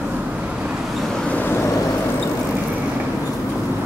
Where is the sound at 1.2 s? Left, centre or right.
Left.